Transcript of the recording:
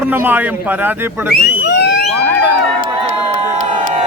പൂർണ്ണമായും പരാജയപ്പെടുത്തി. വമ്പൻ ഭൂരിപക്ഷത്തിന് വിജയിപ്പിച്ചിരിക്കുകയാണ്.